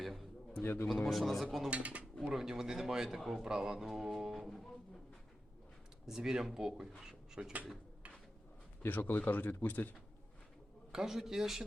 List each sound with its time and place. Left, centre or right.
0.0 s a man's voice: centre
0.6 s a man's voice: left
1.0 s a man's voice: centre
1.7 s speech: right
2.3 s speech: centre
4.4 s speech: centre
6.1 s speech: centre
8.8 s speech: left
10.9 s speech: centre